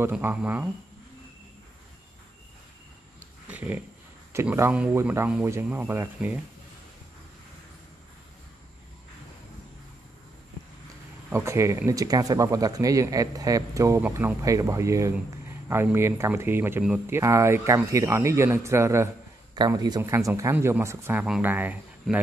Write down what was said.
ទាំងអស់មក។ OK ចុចម្ដងមួយម្ដងមួយចឹងមកបងប្អូនគ្នា។ OK នេះជាការស្រេចបងប្អូនទាំងគ្នាយើង add tab ចូលមកក្នុង page របស់យើងឲ្យមានកម្មវិធីមួយចំនួនទៀតហើយកម្មវិធីទាំងអស់នេះយើងនឹងជ្រើសរើសកម្មវិធីសំខាន់សំខាន់យកមកសិក្សាផងដែរនៅ។